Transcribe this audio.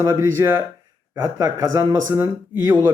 Kazanabileceği ve hatta kazanmasının iyi.